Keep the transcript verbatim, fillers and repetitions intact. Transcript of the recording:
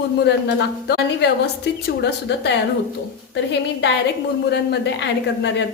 मुरमुऱ्यांना लागतं आणि व्यवस्थित चिवडा सुद्धा तयार होतो. तर हे मी डायरेक्ट मुरमुऱ्यांमध्ये ॲड करणार आहे.